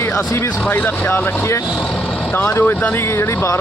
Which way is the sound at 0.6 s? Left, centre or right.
Left.